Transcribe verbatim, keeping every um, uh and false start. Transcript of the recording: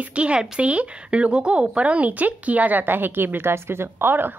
इसकी हेल्प से ही लोगों को ऊपर और नीचे किया जाता है केबल कार्स के। और।